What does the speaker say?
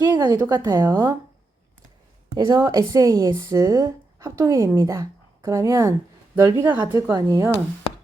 PN각이 똑같아요. 그래서 SAS 합동이 됩니다. 그러면 넓이가 같을 거 아니에요.